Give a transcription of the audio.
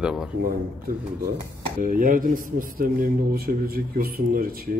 De var. Limit de burada. Yerden ısıtma sistemlerinde oluşabilecek yosunlar için.